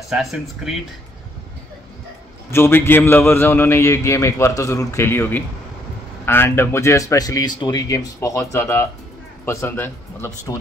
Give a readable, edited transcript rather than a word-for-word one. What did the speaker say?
Assassin's Creed. जो भी game lovers हैं उन्होंने ये गेम एक बार तो ज़रूर खेली होगी। एंड मुझे specially story games बहुत ज़्यादा पसंद है, मतलब स्टोरी।